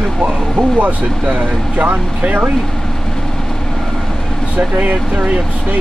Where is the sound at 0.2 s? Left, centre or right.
Right.